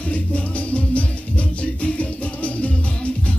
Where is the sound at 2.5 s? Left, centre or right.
Left.